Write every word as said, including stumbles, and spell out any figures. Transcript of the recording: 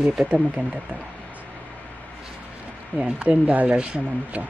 Ito maganda to. Ayan, ten dollars naman to.